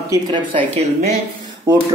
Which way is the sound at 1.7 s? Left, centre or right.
Centre.